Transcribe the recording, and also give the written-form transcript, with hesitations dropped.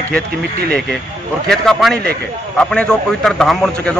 खेत की मिट्टी लेके और खेत का पानी लेके अपने जो पवित्र धाम बन चुके।